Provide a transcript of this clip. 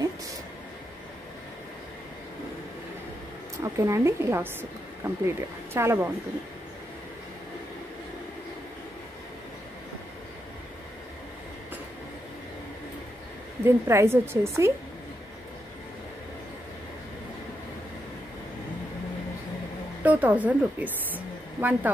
ఓకేనా అండి, ఇలా వస్తుంది కంప్లీట్గా, చాలా బాగుంటుంది. దీని ప్రైస్ వచ్చేసి 2000 రూపీస్, 1000.